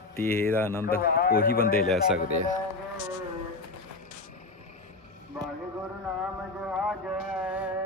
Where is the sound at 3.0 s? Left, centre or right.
Right.